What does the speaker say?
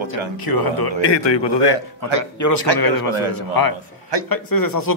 ちゃん Q&A ということで、またよろしくお願いします。はい、はい、先生、早速。